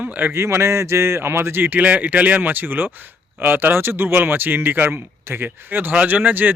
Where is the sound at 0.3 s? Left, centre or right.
Right.